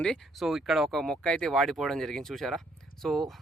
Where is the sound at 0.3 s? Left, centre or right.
Centre.